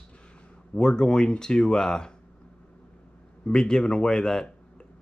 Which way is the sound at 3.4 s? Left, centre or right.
Centre.